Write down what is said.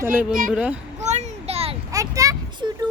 তাহলে বন্ধুরা গন্ডার একটা শুধু।